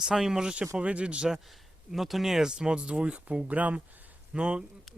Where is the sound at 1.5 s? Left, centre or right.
Centre.